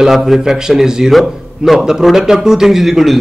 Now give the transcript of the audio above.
Of refraction is 0. No, the product of two things is equal to